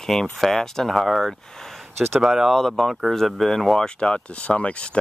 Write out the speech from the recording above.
Came fast and hard. Just about all the bunkers have been washed out to some extent.